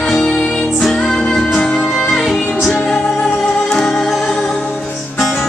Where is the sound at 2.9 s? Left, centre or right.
Left.